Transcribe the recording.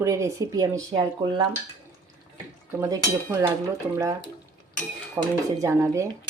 করে রেসিপি আমি শেয়ার করলাম। তোমাদের কীরকম লাগলো তোমরা কমেন্টসে জানাবে।